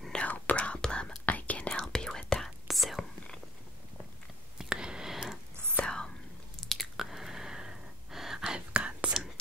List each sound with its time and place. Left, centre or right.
0.2 s whispering: centre
4.6 s a sound: centre
5.8 s whispering: centre
6.6 s chewing: centre